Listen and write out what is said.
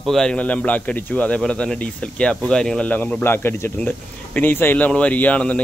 കാര്യങ്ങളെല്ലാം ബ്ലാക്ക് അടിച്ചു. അതേപോലെ തന്നെ ഡീസൽ ക്യാപ്പ് കാര്യങ്ങളെല്ലാം നമ്മൾ ബ്ലാക്ക് അടിച്ചിട്ടുണ്ട്. പിന്നെ ഈ സൈഡിൽ നമ്മൾ വരികയാണെന്നുണ്ടെങ്കിൽ.